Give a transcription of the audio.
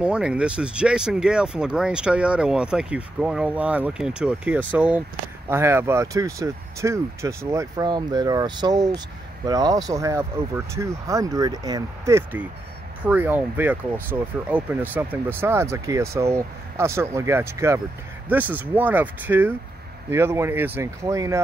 Morning, this is Jason Gale from LaGrange Toyota. I want to thank you for going online looking into a Kia Soul. I have two to select from that are Souls, but I also have over 250 pre-owned vehicles. So if you're open to something besides a Kia Soul, I certainly got you covered. This is one of two. The other one is in cleanup.